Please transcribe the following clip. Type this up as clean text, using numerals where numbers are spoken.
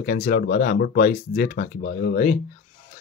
Cancel out भएर हाम्रो twice Z बाँकी भयो है।